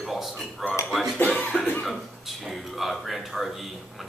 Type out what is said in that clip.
Also brought widespread panic up to Grand Targhee,